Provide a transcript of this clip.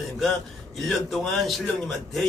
되니까 1년 동안 신령님한테.